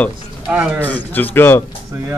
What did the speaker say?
All right, whatever. Just go. So yeah.